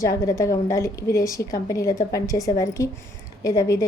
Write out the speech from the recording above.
జాగ్రత్తగా ఉండాలి. విదేశీ కంపెనీలతో పనిచేసే వారికి లేదా విదేశీ.